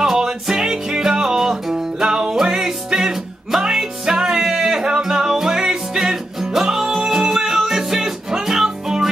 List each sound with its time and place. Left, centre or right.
0.0 s music: centre